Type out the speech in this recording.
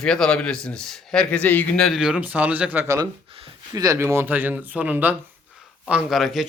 Fiyat alabilirsiniz. Herkese iyi günler diliyorum. Sağlıcakla kalın. Güzel bir montajın sonundan Ankara.